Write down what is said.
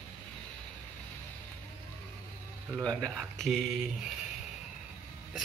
Lalu ada aki.